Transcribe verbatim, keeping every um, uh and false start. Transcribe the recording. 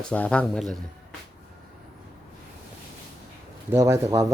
ษาพังหมดเลยนี่ เหลือไว้แต่ความ